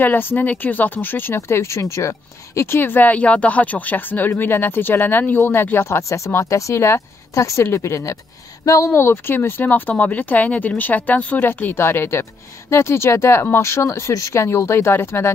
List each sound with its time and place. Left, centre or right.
0.0 s speech: left